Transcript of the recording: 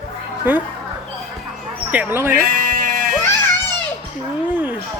ฮะ แกะมันร้องไงนะ อุ้ย